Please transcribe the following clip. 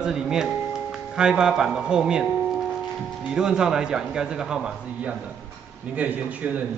子里面开发板的后面，理论上来讲，应该这个号码是一样的，您可以先确认一。